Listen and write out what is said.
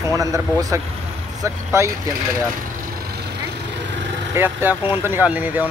Phone अंदर बहुत सख्ताई थी अंदर यार। ये फ़ोन तो निकालने नहीं दिया।